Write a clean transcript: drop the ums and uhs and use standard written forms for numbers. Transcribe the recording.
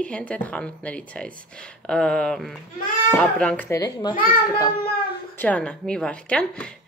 Հենց այդ խանութներից է այս ապրանքները, հիմա ցույց կտամ։ Ջանա, մի վայրկյան։